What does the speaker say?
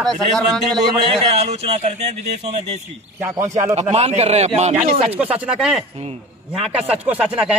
विदेश मंत्री बोल रहे हैं कि आलोचना करते हैं विदेशों में देश की। क्या कौन सी आलोचना अपमान कर रहे हैं? अपमान यानी सच को सच ना कहें, यहाँ का सच को सच ना कहें।